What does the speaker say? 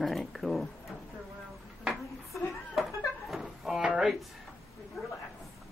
Right, cool. After a while, the lights. All right. We can relax.